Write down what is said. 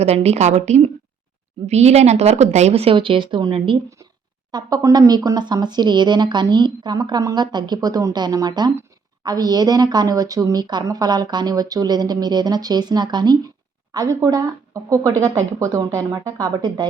కదండి. కాబట్టి వీలైనంత వరకు దైవ సేవ చేస్తూ ఉండండి. తప్పకుండా మీకున్న సమస్యలు ఏదైనా కానీ క్రమక్రమంగా తగ్గిపోతూ ఉంటాయన్నమాట. అవి ఏదైనా కానివ్వచ్చు, మీ కర్మఫలాలు కానివ్వచ్చు, లేదంటే మీరు ఏదైనా చేసినా కానీ అవి కూడా ఒక్కొక్కటిగా తగ్గిపోతూ ఉంటాయన్నమాట. కాబట్టి.